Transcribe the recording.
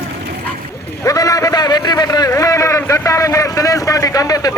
முதலாவதா வெற்றி பெற்றது உமையமாறன் கட்டாலங்குளம் தினேஷ் பாண்டி கம்பத்து.